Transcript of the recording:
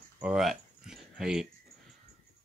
Alright, hey.